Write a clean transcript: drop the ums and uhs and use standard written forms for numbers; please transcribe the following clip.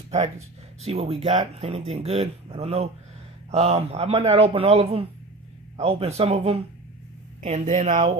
Package. See what we got. Anything good? I don't know. I might not open all of them. I open some of them, and then I'll